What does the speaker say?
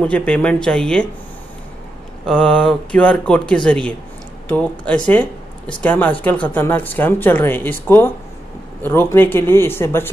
मुझे पेमेंट चाहिए QR code के ज़रिए। तो ऐसे स्कैम आजकल ख़तरनाक स्कैम चल रहे हैं। इसको रोकने के लिए, इससे बचने।